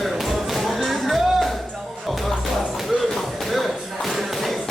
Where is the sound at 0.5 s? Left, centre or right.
Centre.